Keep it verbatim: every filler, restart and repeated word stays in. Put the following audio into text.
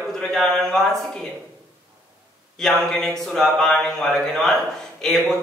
බුදුරජාණන් වහන්සේ කියනවා. යම් කෙනෙක් සුරාපානයෙන් වළකිනවා ඒ.